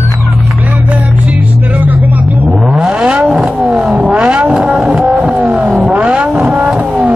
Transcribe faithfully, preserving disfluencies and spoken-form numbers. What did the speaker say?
B M W M trzy cztery Komatu.